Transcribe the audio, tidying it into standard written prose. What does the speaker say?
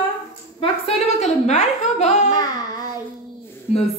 Bak söyle bakalım merhaba. Bye. Nasıl?